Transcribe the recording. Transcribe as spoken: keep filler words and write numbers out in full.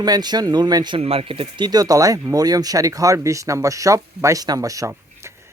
Mansion, নূর mansion মার্কেটের তৃতীয় তলায় মরিয়ম শাড়ি ঘর, বিশ নম্বর শপ, বাইশ নম্বর শপ।